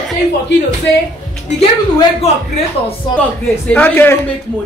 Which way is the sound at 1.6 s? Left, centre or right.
Left.